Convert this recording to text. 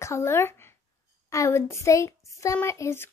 Color, I would say summer is